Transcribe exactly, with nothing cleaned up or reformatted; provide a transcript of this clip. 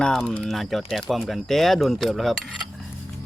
น้ำหน้าจอแตกพร้อมกันแต่โดนเติบแล้วครับ